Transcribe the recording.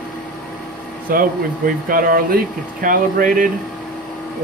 So we've got our leak, it's calibrated.